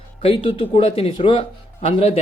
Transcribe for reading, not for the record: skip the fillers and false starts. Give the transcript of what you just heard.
ಕೈ ತುತ್ತು ಕೂಡ ತಿನ್ನಿಸ್ರು. ಅಂದ್ರೆ.